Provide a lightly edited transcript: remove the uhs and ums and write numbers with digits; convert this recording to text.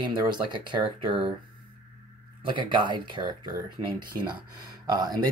There was like a character, like a guide character named Hina, and they